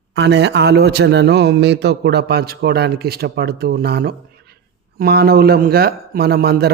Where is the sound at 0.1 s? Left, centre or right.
Right.